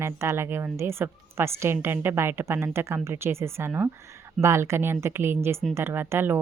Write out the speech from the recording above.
అయితే అలాగే ఉంది. సో ఫస్ట్ ఏంటంటే బయట పని అంతా కంప్లీట్ చేసేసాను. బాల్కనీ అంతా క్లీన్ చేసిన తర్వాత.